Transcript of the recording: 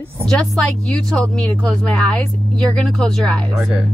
Just like you told me to close my eyes, you're going to close your eyes. Okay.